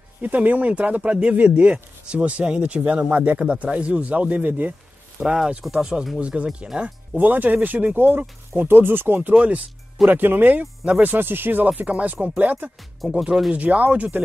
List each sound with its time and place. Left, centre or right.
0.2 s speech: right
5.2 s speech: centre
7.2 s speech: right
9.3 s speech: right
10.0 s speech: right
11.7 s speech: right
13.0 s speech: centre
13.5 s speech: right